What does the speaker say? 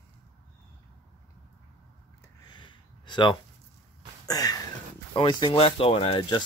So, only thing left, oh, and I adjust